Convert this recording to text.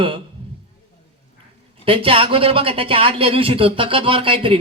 त्यांच्या अगोदर बघा, त्याच्या आदल्या दिवशी तो तकदवार काहीतरी.